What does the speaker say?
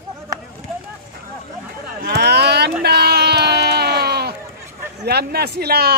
Ana! Yan na sila.